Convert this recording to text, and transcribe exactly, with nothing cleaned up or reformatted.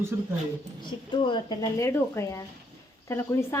दुसरं काय? शिकतो, त्याला लय डोकं या, त्याला कोणी सांग.